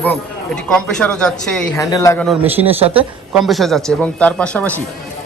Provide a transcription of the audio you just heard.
এবং এটি কম্প্রেসারও যাচ্ছে, এই হ্যান্ডেল লাগানোর মেশিনের সাথে কম্প্রেসার যাচ্ছে। এবং তার পাশাপাশি